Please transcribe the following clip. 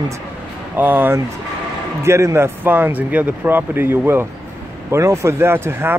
on getting that funds and get the property, you will. But in order for that to happen,